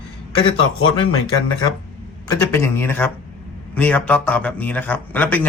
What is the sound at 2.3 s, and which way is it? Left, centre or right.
Speech, centre.